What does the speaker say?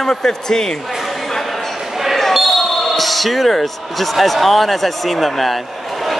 Number 15. Shooters, just as on as I've seen them, man.